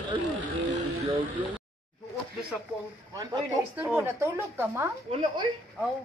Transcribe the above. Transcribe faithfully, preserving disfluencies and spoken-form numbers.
Suot do sa ko ang Uy, naistorbo, natulog ka, ma'am? Wala oy. Oh.